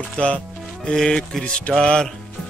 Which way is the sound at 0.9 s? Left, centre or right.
Centre.